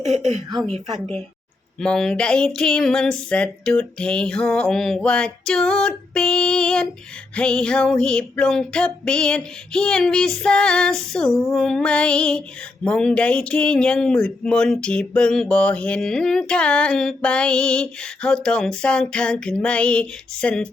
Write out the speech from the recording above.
เออ ฮ้องให้ฟังแด่ หม่องใดที่มันสะดุดให้ฮ้องว่าจุดเปลี่ยน ให้เฮาฮีบลงทะเบียน เฮียนวิชาสู่ใหม่ หม่องใดที่ยังมืดมนที่เบิ่งบ่เห็นทางไป เฮาต้องสร้างทางขึ้นใหม่ สั้น